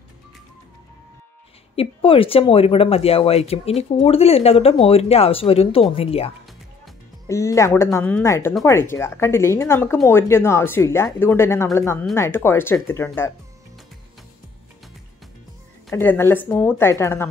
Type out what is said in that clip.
ഇപ്പോൾ ഒഴിച്ച മോരും കൂടെ മതിയാവുമായിരിക്കും. ഇനി കൂടുതൽ ഇതിന്റെ അതോട്ട് മോരിന്റെ ആവശ്യം വരുമെന്ന് തോന്നുന്നില്ല. എല്ലാം കൂടെ നന്നായിട്ടൊന്ന് കുഴയ്ക്കുക. കണ്ടില്ലേ, ഇനി നമുക്ക് മോരിന്റെ ഒന്നും ആവശ്യമില്ല. ഇതുകൊണ്ട് തന്നെ നമ്മൾ നന്നായിട്ട് കുഴച്ചെടുത്തിട്ടുണ്ട്. കണ്ടില്ലേ, നല്ല സ്മൂത്തായിട്ടാണ്.